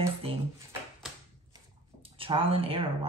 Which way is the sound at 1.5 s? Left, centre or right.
Centre.